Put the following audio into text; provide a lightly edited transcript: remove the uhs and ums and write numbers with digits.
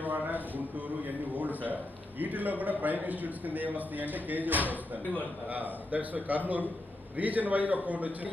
విజయవాడ, గుంటూరు ఇవన్నీ old sir. వీటిల్లో కూడా ప్రైమ్ ఇన్స్టిట్యూట్స్ కింద ఏమొస్తాయి అంటే కేజీ ఒకటి వస్తుంది. That's why Kurnool region wise ఒక్కొక్కటి వచ్చింది.